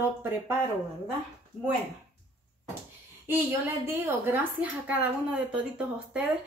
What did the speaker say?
Lo preparo, ¿verdad? Bueno, y yo les digo, gracias a cada uno de toditos ustedes.